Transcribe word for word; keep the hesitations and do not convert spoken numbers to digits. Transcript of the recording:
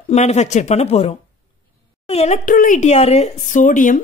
Manufacture பண்ண போகிறோம். Electrolyte யாரு? சோடியம்.